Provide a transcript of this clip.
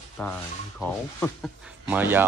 Trời khổ. Mà giờ.